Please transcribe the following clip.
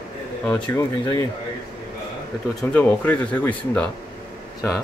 지금 굉장히 또 점점 업그레이드 되고 있습니다. 자.